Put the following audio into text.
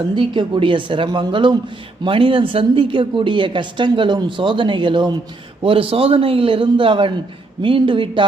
சந்திக்கக்கூடிய சிரமங்களும் மனிதன் சந்திக்கக்கூடிய கஷ்டங்களும் சோதனைகளும், ஒரு சோதனையிலிருந்து அவன் மீண்டு விட்டால்.